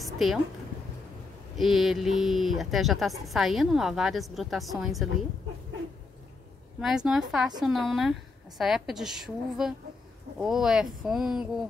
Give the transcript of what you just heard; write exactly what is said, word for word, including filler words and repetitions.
Tempo. Ele até já tá saindo, ó, várias brotações ali. Mas não é fácil não, né? Essa época de chuva, ou é fungo,